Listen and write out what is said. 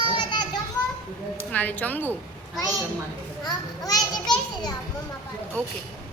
મારે જમવું. ઓકે.